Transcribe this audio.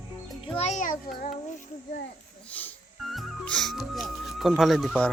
Joi ase, ami khujai ase. Kon phale di par?